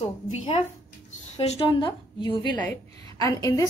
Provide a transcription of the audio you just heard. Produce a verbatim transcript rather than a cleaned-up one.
So we have switched on the U V light, and in this